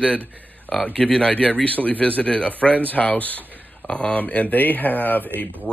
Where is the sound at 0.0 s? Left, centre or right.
Left.